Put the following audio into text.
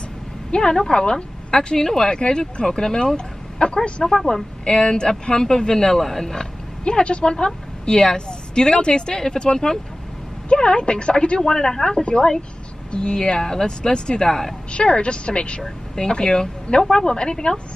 Yeah, no problem. Actually, you know what? Can I do coconut milk? Of course, no problem. And a pump of vanilla in that. Yeah, just one pump? Yes. Do you think I'll taste it if it's one pump? Yeah, I think so. I could do 1.5 if you like. Yeah, let's do that. Sure, just to make sure. Thank you. No problem. Anything else?